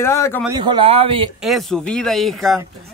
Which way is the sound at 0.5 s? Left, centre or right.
Centre.